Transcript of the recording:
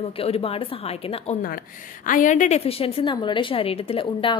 ഒക്കെ ഒരുപാട് സഹായിക്കുന്ന ഒന്നാണ്. അയണിന്റെ ഡെഫിഷ്യൻസി നമ്മളുടെ ശരീരത്തിൽ ഉണ്ടാകും.